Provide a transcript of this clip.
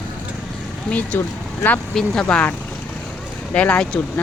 มีจุดรับบิณฑบาต หลายๆจุดนะ